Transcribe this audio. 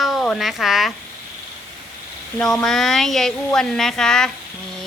นะคะ หน่อไม้ยายอ้วนนะคะ นี่